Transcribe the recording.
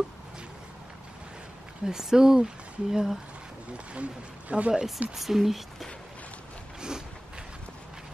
Ach so, ja. Aber es sitzt sie nicht.